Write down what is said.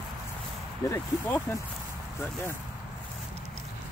Get it, keep walking. Right there.